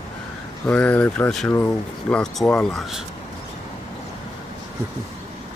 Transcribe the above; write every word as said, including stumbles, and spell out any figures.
Oh, le place la koalas.